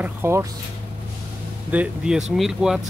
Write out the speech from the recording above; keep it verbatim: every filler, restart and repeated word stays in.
Horse de diez mil watts.